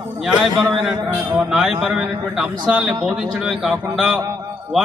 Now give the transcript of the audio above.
న్యాయపరమైనటువంటి అంశాల్ని బోధించడమే కాకుండా.